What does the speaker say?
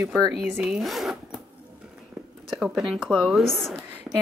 Super easy to open and close.